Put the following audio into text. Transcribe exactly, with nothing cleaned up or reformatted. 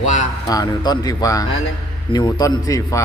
ว่า อ่านิวตันที่ฟ้า นั่นนะ นิวตันที่ฟ้า